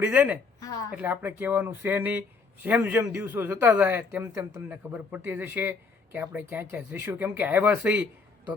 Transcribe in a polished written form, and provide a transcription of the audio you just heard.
પડી જાય ને. હા. એટલે આપણે કહેવાનું છે નહીં. જેમ જેમ દિવસો જતા જાય તેમ તેમ તમને ખબર પડતી જશે કે આપણે ક્યાં ક્યાં જઈશું, કેમ કે આવ્યા છીએ તો.